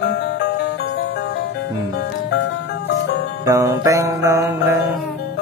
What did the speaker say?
Dong teng dong dong.